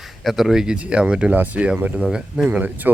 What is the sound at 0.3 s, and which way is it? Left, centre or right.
Speech, centre.